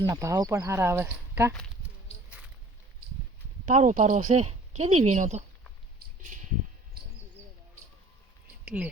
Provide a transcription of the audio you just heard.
ના ભાવ પણ સારા આવે કા? પારો પારો છે. કેદી વીણો તો એટલે.